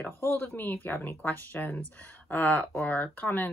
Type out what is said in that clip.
Get a hold of me if you have any questions or comments.